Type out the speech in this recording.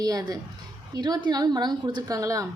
தெரியாது. 24 மடங்கு கொடுத்துருக்காங்களா?